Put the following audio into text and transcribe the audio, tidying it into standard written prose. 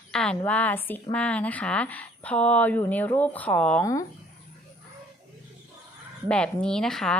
อ่านว่าซิกมานะคะ พออยู่ในรูปของ แบบนี้นะคะ